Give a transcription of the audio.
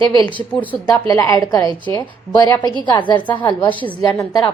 ते वेलची पूड सुद्धा आपल्याला ॲड करायची आहे. बऱ्यापैकी गाजरचा हलवा शिजल्यानंतर.